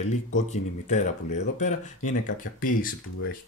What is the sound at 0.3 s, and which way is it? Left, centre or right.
Speech, centre.